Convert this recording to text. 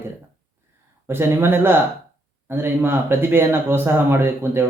ಬಹುಶಃ ನಿಮ್ಮನ್ನೆಲ್ಲ, ಅಂದರೆ ನಿಮ್ಮ ಪ್ರತಿಭೆಯನ್ನು ಪ್ರೋತ್ಸಾಹ ಮಾಡಬೇಕು ಅಂತ ಹೇಳುವ.